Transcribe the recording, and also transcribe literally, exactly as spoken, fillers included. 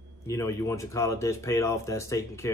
You know, you want your college debt paid off, that's taken care